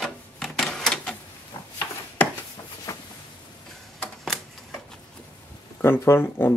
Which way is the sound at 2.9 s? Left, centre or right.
Left.